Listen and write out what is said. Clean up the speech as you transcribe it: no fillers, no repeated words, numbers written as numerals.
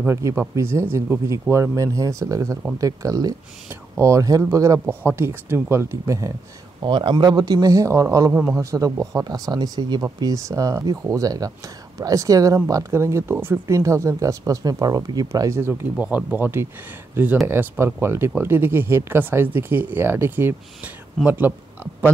भर की पपीज़ है, जिनको भी रिक्वायरमेंट है सेलर के साथ कांटेक्ट कर ले। और हेल्थ वगैरह बहुत ही एक्सट्रीम क्वालिटी में है और अमरावती में है और ऑल ओवर महाराष्ट्र तक बहुत आसानी से ये पपीज़ भी हो जाएगा। प्राइस की अगर हम बात करेंगे तो 15,000 के आसपास में पर पपी की प्राइस है, जो कि बहुत बहुत ही reason as per quality. Quality देखिए, हेड का साइज़ देखिए, एयर देखिए, मतलब।